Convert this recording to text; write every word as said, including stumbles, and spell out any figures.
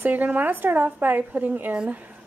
So you're gonna wanna start off by putting in